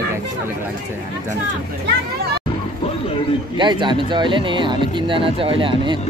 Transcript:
Guys, अहिलेको लागि चाहिँ हामी जाँदैछौँ। गाइज, हामी चाहिँ अहिले नि, हामी तिनजना चाहिँ अहिले हामी।